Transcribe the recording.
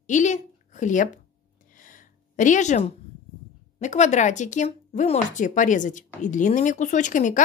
или хлеб. Режем на квадратики. Вы можете порезать и длинными кусочками, как